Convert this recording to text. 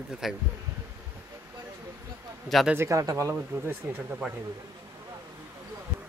থাকবে। যাদের যে কালারটা ভালো হবে দ্রুত স্ক্রিনশটটা পাঠিয়ে দেবেন।